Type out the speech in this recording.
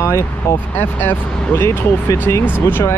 of FF Retrofittings, which are